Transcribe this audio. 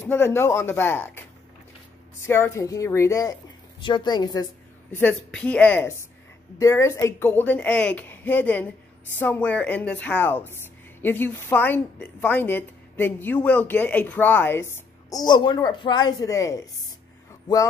Another note on the back. Skereton, can you read it? Sure thing. It says P.S. There is a golden egg hidden somewhere in this house. If you find it, then you will get a prize. Ooh, I wonder what prize it is. Well,